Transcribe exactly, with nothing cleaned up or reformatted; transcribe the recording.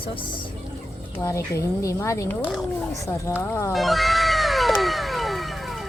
Sauce. Wari ko hindi mading. Oh, sarap.